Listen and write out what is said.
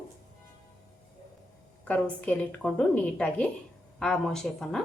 Curve scale ಇಟ್ಕೊಂಡು ನೀಟಾಗಿ armhole ಶೇಪನ್ನು.